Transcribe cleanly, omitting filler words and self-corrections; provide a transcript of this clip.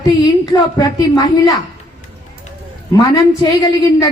ప్రతి ఇంట్లో ప్రతి మహిళ మనం చేయగలిగిన.